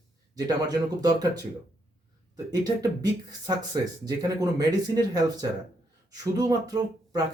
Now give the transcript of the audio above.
যেটা আমার জন্য খুব দরকার ছিল। তো এটা একটা বিগ সাকসেস, যেখানে কোনো মেডিসিনের হেল্প ছাড়া শুধুমাত্র।